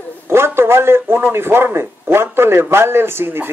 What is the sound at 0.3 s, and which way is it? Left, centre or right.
A man's voice, right.